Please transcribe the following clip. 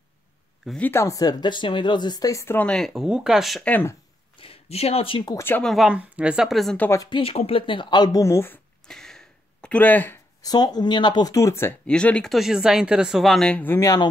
Witam serdecznie, moi drodzy, z tej strony Łukasz M. Dzisiaj na odcinku chciałbym Wam zaprezentować 5 kompletnych albumów, które są u mnie na powtórce. Jeżeli ktoś jest zainteresowany wymianą